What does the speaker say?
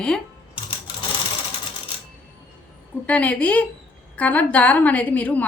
కుట్టు అనేది కలర్ దారం అనేది మీరు.